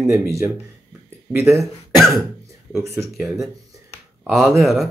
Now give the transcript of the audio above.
Demeyeceğim. Bir de öksürük geldi. Ağlayarak.